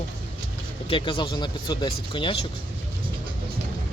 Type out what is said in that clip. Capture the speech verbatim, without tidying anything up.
Як я казав, вже на п'ятсот десять конячок.